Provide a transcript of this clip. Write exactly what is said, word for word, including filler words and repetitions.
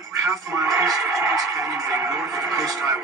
Half mile east of Torrance Canyon, heading north of Coast Highway.